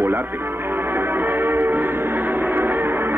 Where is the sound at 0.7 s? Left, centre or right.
Right.